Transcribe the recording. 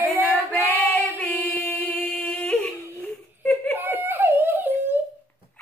A baby.